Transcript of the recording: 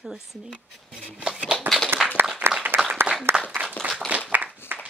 For listening.